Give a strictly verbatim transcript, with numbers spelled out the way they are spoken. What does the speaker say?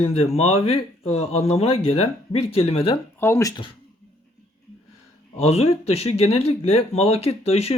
Dilinde mavi e, anlamına gelen bir kelimeden almıştır. Azurit taşı genellikle malakit taşı.